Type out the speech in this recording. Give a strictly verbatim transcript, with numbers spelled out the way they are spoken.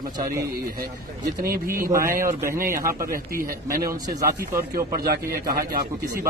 कर्मचारी है, जितनी भी माएँ और बहनें यहाँ पर रहती है, मैंने उनसे जाती तौर के ऊपर जाके ये कहा कि आपको किसी।